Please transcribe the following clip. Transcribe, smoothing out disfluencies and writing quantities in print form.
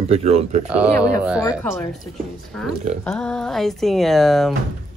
Pick your own picture. Yeah, we have four colors to choose from. Okay. I think.